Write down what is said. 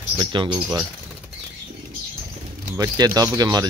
बच्चों के ऊपर, बच्चे दब के मर।